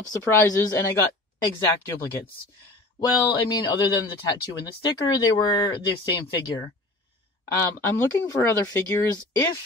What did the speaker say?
Surprises, and I got exact duplicates. Well, I mean, other than the tattoo and the sticker, they were the same figure. I'm looking for other figures. If